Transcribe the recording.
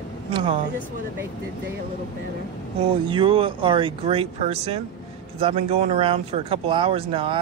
I just want to make their day a little better. Well, you are a great person, because I've been going around for a couple hours now.